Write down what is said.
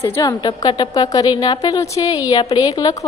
જો આમ ટપકા ટપકા કરીને આપેલું છે, એ આપણે એક લખવા.